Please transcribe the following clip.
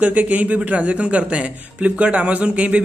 करके कहीं पे भी ट्रांजैक्शन करते हैं, फ्लिपकार्ट, अमेजोन कहीं पे।